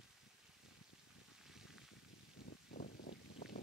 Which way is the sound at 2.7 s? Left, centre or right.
Left.